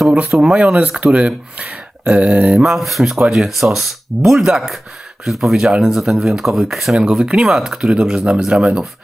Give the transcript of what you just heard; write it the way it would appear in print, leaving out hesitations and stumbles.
To po prostu majonez, który ma w swoim składzie sos buldak, który jest odpowiedzialny za ten wyjątkowy samyangowy klimat, który dobrze znamy z ramenów.